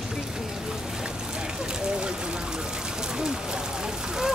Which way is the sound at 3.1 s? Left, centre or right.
Centre.